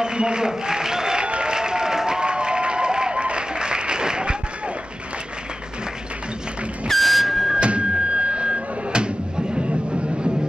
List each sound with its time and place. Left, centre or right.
0.0 s a man's voice: right
1.2 s applause: right
1.5 s applause: right
6.9 s air horn: centre
7.2 s a sound: centre
7.6 s a sound: right